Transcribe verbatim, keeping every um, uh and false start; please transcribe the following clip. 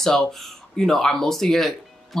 So, you know, are most of your